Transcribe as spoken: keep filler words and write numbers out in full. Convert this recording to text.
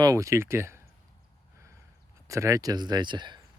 Знову тільки третя, здається.